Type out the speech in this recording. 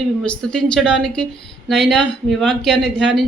మిమ్మల్ని స్తుతించడానికి నైనా మీ వాక్యాన్ని.